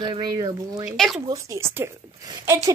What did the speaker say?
Maybe a boy. It's Wolfie's turn. And